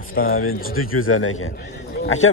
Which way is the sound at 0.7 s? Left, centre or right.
Left.